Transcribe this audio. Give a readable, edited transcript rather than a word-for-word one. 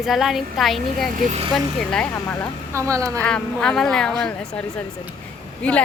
झाला आणि ताईनी काय गिफ्ट पण केलाय आम्हाला. आम्हाला नाही. आम्हाला नाही, आम्हाला नाही, sorry sorry sorry. हिला.